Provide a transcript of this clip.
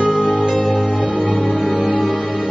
(no speech)